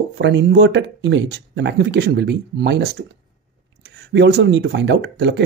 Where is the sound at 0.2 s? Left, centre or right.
Right.